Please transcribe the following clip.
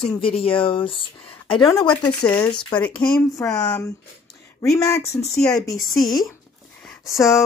Videos. I don't know what this is, but it came from Remax and CIBC. So